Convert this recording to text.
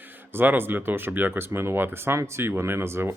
Зараз для того, щоб якось минувати санкції, вони